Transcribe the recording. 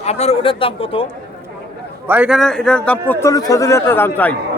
আপনার ওটার দাম কত? ভাই, এখানে এটার দাম 45-46 হাজার টাকা দাম চাই।